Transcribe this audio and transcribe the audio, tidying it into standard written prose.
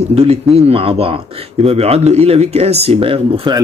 دول اتنين مع بعض، يبقى بيعادلوا il avec s، يبقى ياخدوا فعل.